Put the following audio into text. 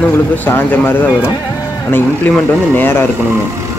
உங்களுக்கு சாஞ்ச மாதிரி தான் வரும். ஆனால் இம்ப்ளிமெண்ட் வந்து நேராக இருக்கணுங்க.